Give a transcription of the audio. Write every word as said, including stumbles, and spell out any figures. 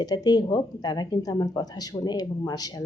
যেটাতেই হোক তারা কিন্তু আমার কথা শোনে এবং মার্শাল।